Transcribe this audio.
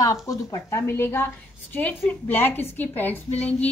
आपको दुपट्टा मिलेगा, straight fit black इसकी पैंट्स मिलेंगी।